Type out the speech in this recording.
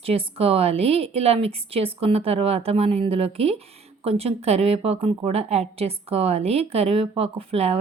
చేసుకోవాలి. ఇలా మిక్స్ చేసుకున్న తర్వాత మనం ఇందులోకి కొంచెం కరివేపాకును కూడా యాడ్ చేసుకోవాలి. కరివేపాకు ఫ్లేవర్.